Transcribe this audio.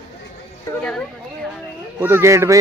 वो तो गेट पे।